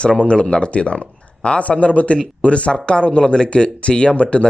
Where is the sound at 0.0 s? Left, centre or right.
Left.